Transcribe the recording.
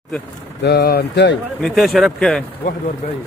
ده انتاي. نتاية شراب كام؟ 41.